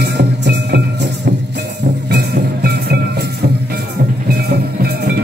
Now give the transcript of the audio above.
(no speech)